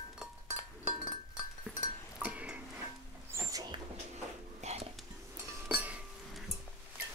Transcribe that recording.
Sí, dale.